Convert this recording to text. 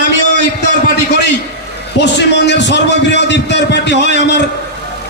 আমিও ইফতার পার্টি করি। পশ্চিমবঙ্গের সর্ববৃহৎ ইফতার পার্টি হয় আমার।